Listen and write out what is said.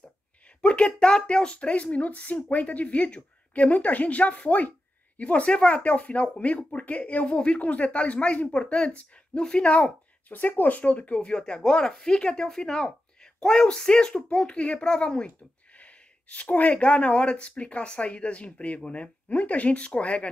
Porque tá até os 3 minutos e 50 de vídeo, porque muita gente já foi. E você vai até o final comigo porque eu vou vir com os detalhes mais importantes no final. Se você gostou do que ouviu até agora, fique até o final. Qual é o sexto ponto que reprova muito? Escorregar na hora de explicar saídas de emprego, né? Muita gente escorrega.